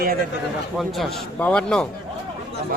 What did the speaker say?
50, 52।